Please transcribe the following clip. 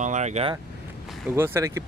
Largar. Eu gostaria que